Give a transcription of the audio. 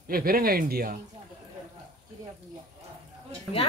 ಏ ಪೆರಂಗಾಯಿ ಇಂಡಿಯಾ.